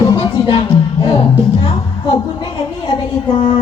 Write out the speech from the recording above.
คนสีดัง เออ เอาขอบคุณแม่แอนนี่อเมริกา